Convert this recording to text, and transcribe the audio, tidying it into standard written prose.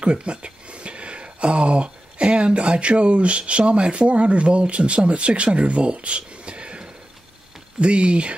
Equipment. And I chose some at 400 volts and some at 600 volts. The